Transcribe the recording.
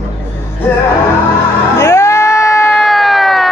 Yeah!